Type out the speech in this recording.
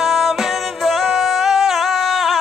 Verdad.